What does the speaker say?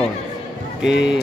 Cái.